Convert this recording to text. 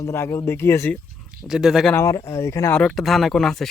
আপনাদের আগেও দেখিয়েছি যে দেখেন আমার এখানে আরও একটা ধান এখন আছে।